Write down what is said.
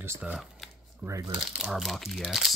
Just the regular Arbok EX.